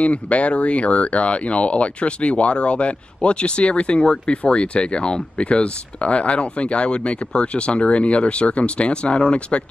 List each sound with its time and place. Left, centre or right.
0.0 s speech: left